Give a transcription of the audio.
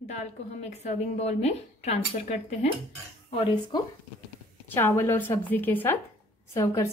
दाल को हम एक सर्विंग बाउल में ट्रांसफ़र करते हैं और इसको चावल और सब्जी के साथ सर्व कर।